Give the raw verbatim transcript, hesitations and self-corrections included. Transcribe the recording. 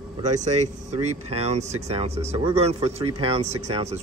What did I say? Three pounds, six ounces. So we're going for three pounds, six ounces.